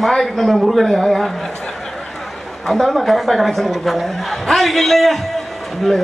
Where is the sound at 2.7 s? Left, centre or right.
Centre.